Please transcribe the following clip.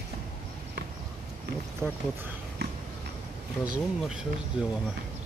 Вот так вот разумно все сделано.